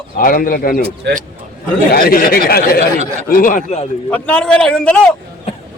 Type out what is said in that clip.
600 ton. 14,500.